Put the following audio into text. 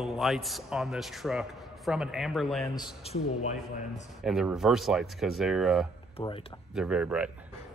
Lights on this truck from an amber lens to a white lens. And the reverse lights, because they're bright. They're very bright.